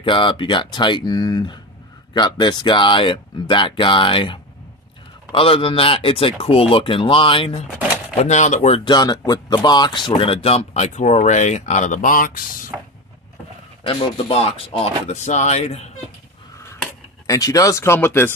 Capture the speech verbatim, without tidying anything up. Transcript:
Up, you got Titan, got this guy, that guy. Other than that, it's a cool looking line. But now that we're done with the box, we're going to dump Ikora Rey out of the box and move the box off to the side. And she does come with this